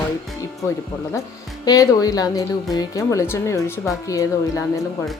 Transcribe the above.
ഇപ്പോൾ ഇരിപ്പുള്ളത്. ഏത് ഓയിലാന്നേലും ഉപയോഗിക്കാം. വെളിച്ചെണ്ണ ഒഴിച്ച് ബാക്കി ഏത് ഓയിലാന്നേലും കുഴപ്പമില്ല.